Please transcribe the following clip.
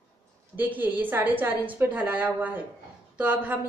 देखिए ये 4.5 इंच पे ढलाया हुआ है। तो अब हम